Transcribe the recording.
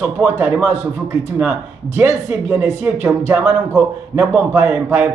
Supporter de ma asofo kitim na deɛ ɛsɛ bia na ɛsi atwam gyama no nkɔ na bɔ mpaeɛ.